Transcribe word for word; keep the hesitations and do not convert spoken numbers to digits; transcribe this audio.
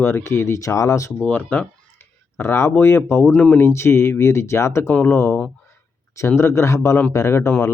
వారికి ఇది చాలా శుభవార్త. రాబోయే పౌర్ణమి నుంచి వీరి జాతకంలో చంద్రగ్రహ బలం పెరగటం వల్ల.